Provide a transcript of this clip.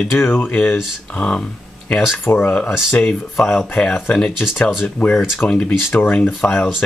To do is ask for a save file path, and it just tells it where it's going to be storing the files.